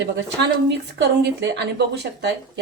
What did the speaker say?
हे बघा, छान मिक्स करून घेतले आणि बघू शकताय.